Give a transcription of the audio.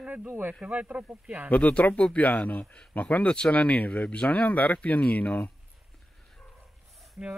Due, che vai troppo piano. Vado troppo piano, ma quando c'è la neve bisogna andare pianino. Mi